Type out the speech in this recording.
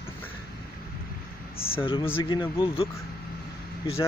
Sarımızı yine bulduk. Güzel.